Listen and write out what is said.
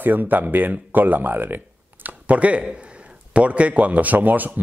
También con la madre. ¿Por qué? Porque cuando somos